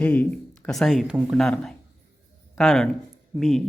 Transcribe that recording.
कसाही थुंकणार नाही, कारण मी.